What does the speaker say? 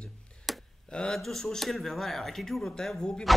जो सोशल व्यवहार एटीट्यूड होता है वो भी।